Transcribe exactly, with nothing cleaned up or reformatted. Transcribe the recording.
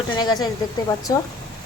টেনে গেছে, দেখতে পাচ্ছ।